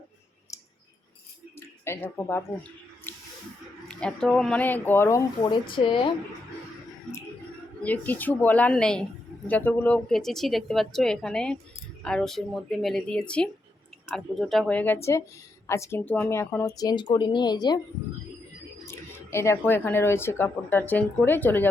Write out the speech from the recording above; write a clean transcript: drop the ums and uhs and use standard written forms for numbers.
এই দেখো বাবু, এত মানে গরম পড়েছে যে কিছু বলার নেই। যতগুলো কেচেছি দেখতে পাচ্ছ এখানে, আর রসির মধ্যে মেলে দিয়েছি। আর পুজোটা হয়ে গেছে। আজ কিন্তু আমি এখনও চেঞ্জ করিনি। এই যে এই দেখো এখানে রয়েছে কাপড়টা, চেঞ্জ করে চলে যাব।